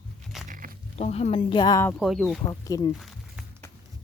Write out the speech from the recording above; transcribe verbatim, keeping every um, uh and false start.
ต้องให้มันยาวพออยู่พอกิน